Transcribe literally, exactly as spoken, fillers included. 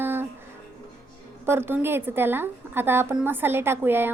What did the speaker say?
परतून घ्यायचं त्याला. आता आपण मसाले टाकूया.